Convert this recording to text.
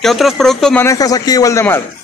¿Qué otros productos manejas aquí, Waldemar?